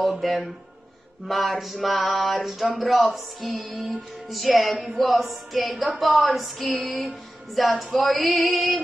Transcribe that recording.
Marsz, marsz Dąbrowski, z ziemi włoskiej do Polski, za twoim.